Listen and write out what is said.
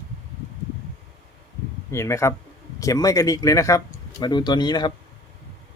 เห็นไหมครับ เข็มไม่กระดิกเลยนะครับ มาดูตัวนี้นะครับ